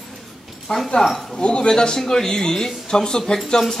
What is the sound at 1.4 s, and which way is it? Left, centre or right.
A man's voice, left.